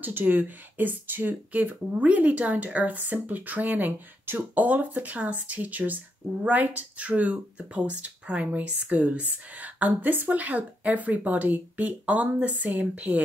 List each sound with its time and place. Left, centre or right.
0.0 s speech: right